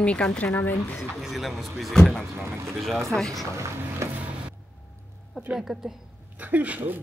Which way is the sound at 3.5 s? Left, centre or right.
Right.